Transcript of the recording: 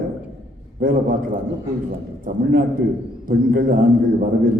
வேலை பார்க்குறாங்க, போயிடுறாங்க. தமிழ்நாட்டு பெண்கள் ஆண்கள் வரவில்லை.